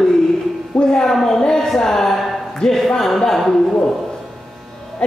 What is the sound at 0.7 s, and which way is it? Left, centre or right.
Speech, centre.